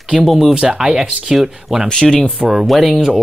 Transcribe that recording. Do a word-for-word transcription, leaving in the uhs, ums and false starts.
Gimbal moves that I execute when I'm shooting for weddings or